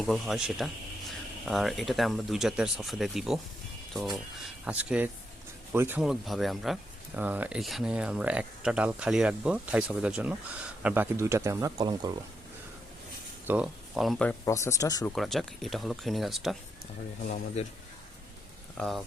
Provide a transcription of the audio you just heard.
গোল হয় সেটা। আর এটাতে আমরা দুই জাতের সফেদা দিব। তো আজকে পরীক্ষামূলকভাবে আমরা এখানে আমরা একটা ডাল খালি রাখবো থাই সফেদার জন্য, আর বাকি দুইটাতে আমরা কলম করব। তো কলম প্রসেসটা শুরু করা যাক। এটা হলো খেনি গাছটা, আর হলো আমাদের।